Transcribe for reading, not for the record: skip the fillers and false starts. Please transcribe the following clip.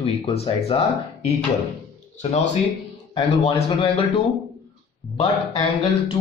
Two equal sides are equal. So now see, angle 1 is equal to angle 2, but angle 2